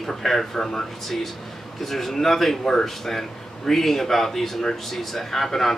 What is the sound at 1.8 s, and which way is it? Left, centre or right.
Speech, centre.